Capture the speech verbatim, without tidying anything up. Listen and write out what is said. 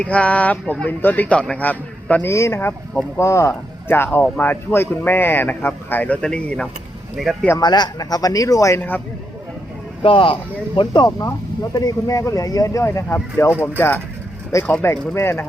ครับผมวินต้น TikTok นะครับ ตอนนี้นะครับผมก็จะออกมาช่วยคุณแม่นะครับ ขายลอตเตอรี่เนาะอันนี้ก็เตรียมมาแล้วนะครับ วันนี้รวยนะครับ ก็ฝนตกเนาะลอตเตอรี่คุณแม่ก็เหลือเยอะด้วยนะครับ เดี๋ยวผมจะไปขอแบ่งคุณแม่นะครับ